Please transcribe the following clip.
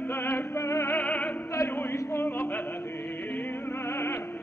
De jó is volna veled élnem.